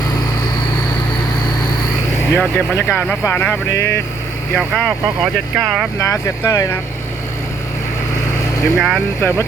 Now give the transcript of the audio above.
เดี๋ยวเก็บบรรยากาศมาฝากนะครับวันนี้เกี่ยวข้าวกข79ครับนาเสียเต้ยนะครับ ทีมงานเสริมรถ